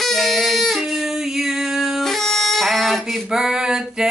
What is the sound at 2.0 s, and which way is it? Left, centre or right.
Music, centre.